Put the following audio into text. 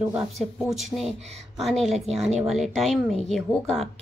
लोग आपसे पूछने आने लगे आने वाले टाइम में, ये होगा आपके।